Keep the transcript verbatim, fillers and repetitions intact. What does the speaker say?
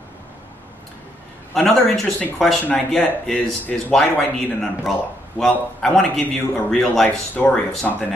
Another interesting question I get is, is why do I need an umbrella? Well, I want to give you a real life story of something.